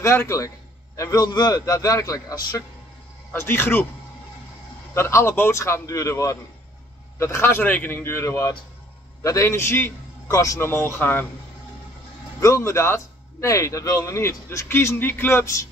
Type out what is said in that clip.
Werkelijk. En willen we daadwerkelijk als die groep dat alle boodschappen duurder worden, dat de gasrekening duurder wordt, dat de energiekosten omhoog gaan? Willen we dat? Nee, dat willen we niet. Dus kiezen die clubs.